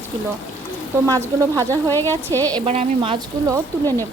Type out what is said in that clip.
তো মাছগুলো ভাজা হয়ে গেছে, এবার আমি মাছগুলো তুলে নেব।